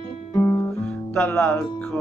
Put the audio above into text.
Dall'alcol.